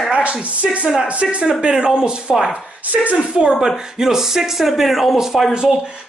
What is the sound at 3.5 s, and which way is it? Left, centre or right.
Speech, centre.